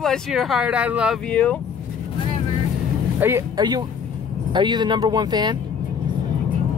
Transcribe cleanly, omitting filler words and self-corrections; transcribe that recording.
Bless your heart, I love you. Whatever. Are you the number one fan?